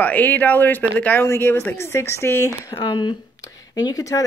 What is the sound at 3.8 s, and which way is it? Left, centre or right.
Speech, left.